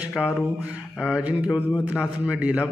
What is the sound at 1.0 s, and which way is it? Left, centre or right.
A man's voice, right.